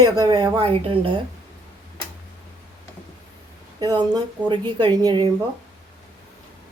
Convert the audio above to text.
ഒക്കെ വേവായിട്ടുണ്ട്. ഇതൊന്ന് കുറുകി കഴിഞ്ഞ് കഴിയുമ്പോൾ.